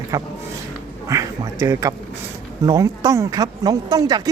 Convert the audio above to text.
ครับ มาเจอกับ น้องต้องครับ น้องต้องจากที่